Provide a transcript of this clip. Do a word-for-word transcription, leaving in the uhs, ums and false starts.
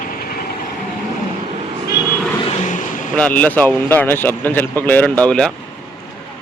ഇവിടെ നല്ല സൗണ്ടാണ്, ശബ്ദം ചിലപ്പോൾ ക്ലിയർ ഉണ്ടാവില്ല.